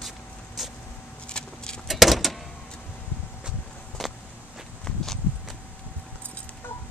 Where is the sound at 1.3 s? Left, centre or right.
Centre.